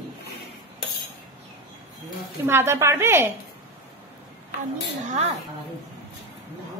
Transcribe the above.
তুমি ভাত আর পারবে? আমি ভাত।